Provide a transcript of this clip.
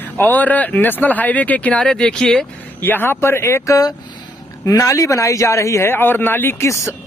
और national highway के किनारे देखिए, यहाँ पर एक नाली बनाई जा रही है और नाली किस